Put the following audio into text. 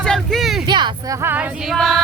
ध्यास हा जीवा.